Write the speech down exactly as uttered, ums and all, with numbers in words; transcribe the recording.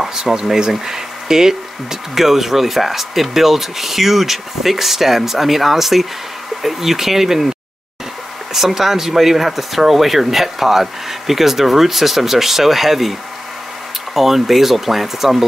It smells amazing. It goes really fast. It builds huge, thick stems. I mean, honestly, you can't even, sometimes you might even have to throw away your net pod because the root systems are so heavy on basil plants. It's unbelievable.